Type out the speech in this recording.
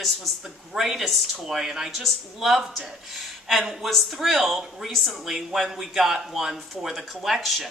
This was the greatest toy, and I just loved it, and was thrilled recently when we got one for the collection.